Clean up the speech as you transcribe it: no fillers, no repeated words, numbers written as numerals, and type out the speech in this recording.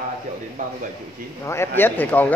3 triệu đến 37 triệu 9. Đó, FZ thì còn.